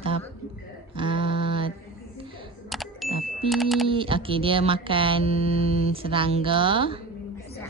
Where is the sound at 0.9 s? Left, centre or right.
Centre.